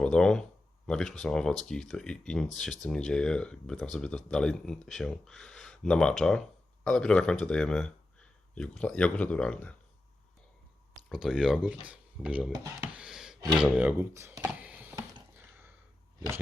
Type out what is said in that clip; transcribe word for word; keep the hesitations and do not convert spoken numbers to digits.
Wodą. Na wierzchu są owocki i, i nic się z tym nie dzieje, jakby tam sobie to dalej się namacza. A dopiero na końcu dajemy jogurt, jogurt naturalny. Oto i jogurt. Bierzemy, bierzemy jogurt.